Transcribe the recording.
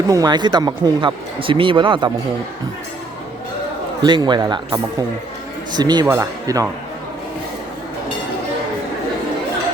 มุ่งหมายคือตำบักฮุงครับสิมีบ่เนาะตำบักฮุง เล่งไว้แล้วล่ะตำบักฮุงสิมีบ่ล่ะพี่น้อง